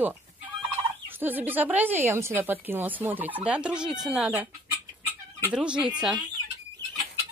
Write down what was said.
Что за безобразие я вам сюда подкинула, смотрите, да? Дружиться надо. Дружиться.